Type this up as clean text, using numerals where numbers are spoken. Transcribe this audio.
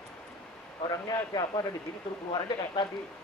Orangnya siapa ada di sini, suruh keluar aja kayak tadi.